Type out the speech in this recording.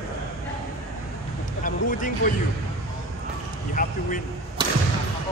I'm rooting for you. You have to win.